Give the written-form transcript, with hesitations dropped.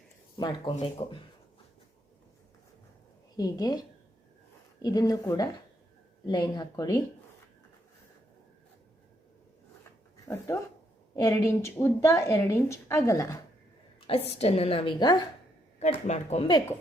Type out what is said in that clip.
ಮಾಡ್ಕೊಬೇಕು. ಹೀಗೆ ಇದನ್ನು ಕೂಡ ಲೈನ್ ಹಾಕ್ಕೊಳ್ಳಿ. ಒಟ್ಟು 2 ಇಂಚ್ ಉದ್ದ, 2 ಇಂಚ್ ಅಗಲ, ಅಷ್ಟನ್ನು ನಾವೀಗ ಕಟ್ ಮಾಡ್ಕೊಬೇಕು.